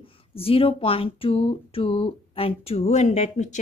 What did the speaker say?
0.2, 2 and 2, and let me check.